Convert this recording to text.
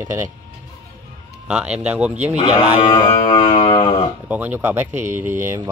Như thế này. Đó, em đang gom giếng đi Gia Lai rồi. Còn có nhu cầu bác thì em.